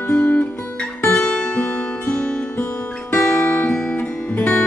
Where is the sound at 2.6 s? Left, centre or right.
Left.